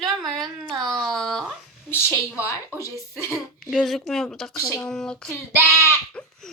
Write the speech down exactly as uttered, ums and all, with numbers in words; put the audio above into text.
Flormar'ın bir şey var. Ojesi. Gözükmüyor burada, karanlık. Şekilde.